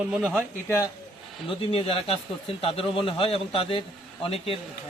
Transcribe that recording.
মনে হয় এটা নদী নিয়ে যারা কাজ করছেন তাদেরও মনে হয় এবং তাদের অনেকের।